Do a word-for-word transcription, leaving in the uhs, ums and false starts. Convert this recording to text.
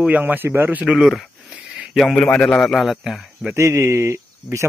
Yang masih baru sedulur, yang belum ada lalat-lalatnya. Berarti di, bisa.